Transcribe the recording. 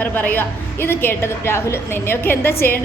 പറയുക. ഇത് കേട്ടതും രാഹുൽ, നിന്നെയൊക്കെ എന്താ ചെയ്യേണ്ടത്?